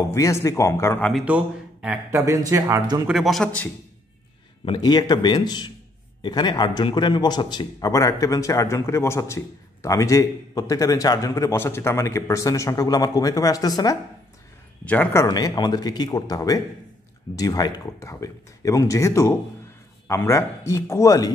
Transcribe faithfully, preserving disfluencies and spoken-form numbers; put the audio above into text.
Obviously কম, কারণ আমি তো একটা বেঞ্চে আটজন করে বসাচ্ছি, মানে এই একটা বেঞ্চ এখানে আটজন করে আমি বসাচ্ছি, আবার একটা বেঞ্চে আটজন করে বসাচ্ছি। তো আমি যে প্রত্যেকটা বেঞ্চে আটজন করে বসাচ্ছি, তার মানে কি পার্সনের সংখ্যাগুলো আমার কমে কমে আসতেছে না? যার কারণে আমাদেরকে কি করতে হবে? ডিভাইড করতে হবে। এবং যেহেতু আমরা ইকুয়ালি